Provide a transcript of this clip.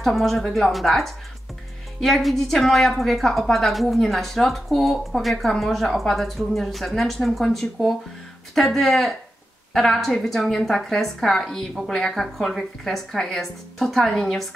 To może wyglądać. Jak widzicie, moja powieka opada głównie na środku, powieka może opadać również w zewnętrznym kąciku. Wtedy raczej wyciągnięta kreska i w ogóle jakakolwiek kreska jest totalnie niewskazana.